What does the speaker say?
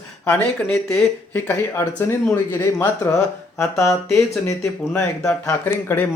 अनेक नेते हे काही अडचणींमुळे गेले, मात्र आता तेच नेते पुन्हा एकदा ठाकरेंकडे.